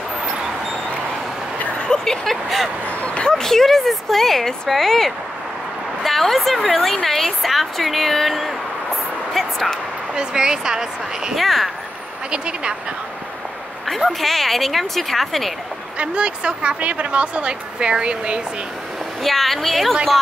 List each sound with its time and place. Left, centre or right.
1.9 s a sound: centre
2.9 s vehicle: left
3.3 s a woman's voice: centre
9.3 s a sound: centre
10.1 s a woman's voice: centre
11.3 s a woman's voice: centre
12.3 s a woman's voice: right
13.8 s a woman's voice: centre
16.0 s a woman's voice: right
19.2 s a woman's voice: centre